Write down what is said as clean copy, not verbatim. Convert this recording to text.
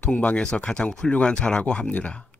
동방에서 가장 훌륭한 자라고 합니다.